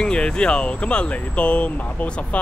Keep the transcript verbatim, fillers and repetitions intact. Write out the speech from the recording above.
嘢之後，咁啊嚟到麻布十番。